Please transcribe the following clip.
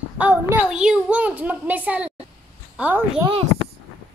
Oh no, you won't, McMissile. Oh yes.